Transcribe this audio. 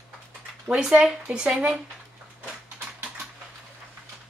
What did he say? Did he say anything?